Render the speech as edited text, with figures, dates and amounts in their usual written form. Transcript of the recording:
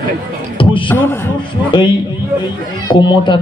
Thusur ei kumota.